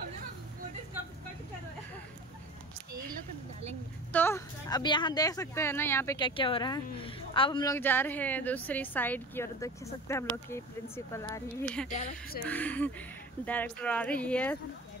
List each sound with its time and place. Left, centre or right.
4.1 s speech: centre
11.9 s speech: left
12.4 s speech: centre